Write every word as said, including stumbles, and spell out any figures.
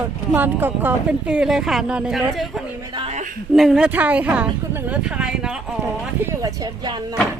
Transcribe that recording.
นอนกอกๆเป็นปีเลยค่ะ นอนในรถ จำชื่อคนนี้ไม่ได้อะ หนึ่งในไทยค่ะ คุณหนึ่งฤทัยเนาะอ๋อที่อยู่กับเชฟยันเนาะ